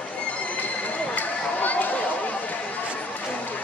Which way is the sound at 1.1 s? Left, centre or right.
Left.